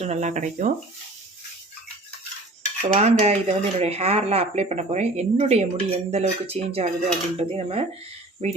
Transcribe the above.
நல்லா கிடைக்கும். இப்போ வாங்க, இதை வந்து என்னுடைய ஹேரில் அப்ளை பண்ண போகிறேன். என்னுடைய முடி எந்த அளவுக்கு சேஞ்ச் ஆகுது அப்படின்றதையும் நம்ம.